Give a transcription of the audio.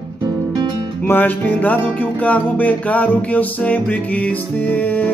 Mais blindado que o carro bem caro que eu sempre quis ter.